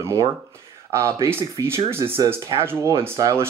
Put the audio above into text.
More. Basic features, it says casual and stylish.